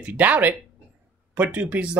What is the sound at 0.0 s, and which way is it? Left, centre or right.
Speech, centre.